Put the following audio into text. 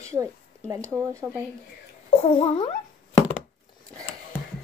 She like mental or something? What?